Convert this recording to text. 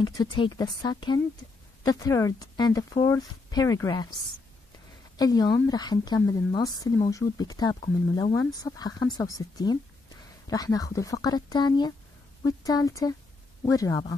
To take the second, the third and the fourth paragraphs. اليوم راح نكمل النص الموجود بكتابكم الملون صفحة 65. راح ناخذ الفقرة الثانية والثالثة والرابعة.